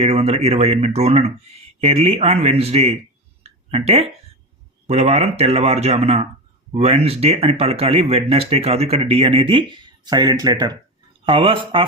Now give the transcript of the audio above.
728 డ్రోన్లను. Early on Wednesday అంటే బుధవారం తెల్లవారుజామున. వెన్స్డే అని పలకాలి, వెడ్నెస్డే కాదు. ఇక్కడ డి అనేది silent letter. Hours.